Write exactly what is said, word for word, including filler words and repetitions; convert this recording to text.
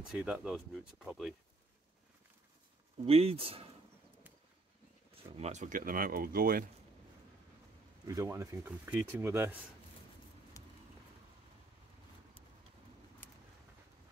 See that those roots are probably weeds, so we might as well get them out while we're going. We don't want anything competing with this.